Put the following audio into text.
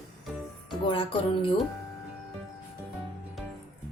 गोळा करून घेऊ.